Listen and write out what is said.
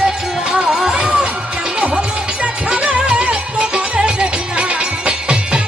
কেন হলো দেখা রে তোমারে দেখলাম।